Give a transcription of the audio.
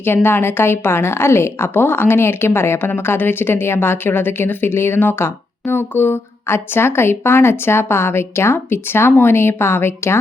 എന്താണ്? കയ്പാണ് അല്ലേ? അപ്പോൾ അങ്ങനെയായിരിക്കും പറയാം. അപ്പോൾ നമുക്ക് അത് വെച്ചിട്ട് എന്ത് ചെയ്യാം? ബാക്കിയുള്ളതൊക്കെ ഒന്ന് ഫില്ല് ചെയ്ത് നോക്കാം. നോക്കൂ, അച്ഛാ കയ്പാണച്ചാ പാവയ്ക്ക, പിച്ചാ മോനെ പാവയ്ക്ക.